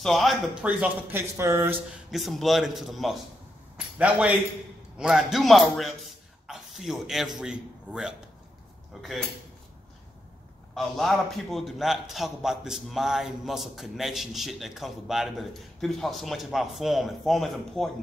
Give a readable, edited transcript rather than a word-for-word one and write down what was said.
So I like to pre-exhaust the pecs first, get some blood into the muscle. That way, when I do my reps, I feel every rep, okay? A lot of people do not talk about this mind-muscle connection shit that comes with bodybuilding. People talk so much about form, and form is important.